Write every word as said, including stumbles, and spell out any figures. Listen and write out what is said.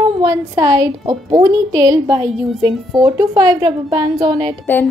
From one side, a ponytail by using four to five rubber bands on it. Then